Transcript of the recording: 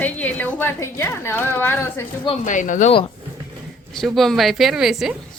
થઈ ગઈ એટલે ઊભા થઈ ગયા અને હવે વારો છે શુભમભાઈ નો. જુઓ, શુભમભાઈ ફેરવે છે.